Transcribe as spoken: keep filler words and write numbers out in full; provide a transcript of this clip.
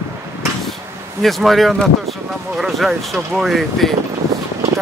Несмотря на то, что нам угрожают, что будет и.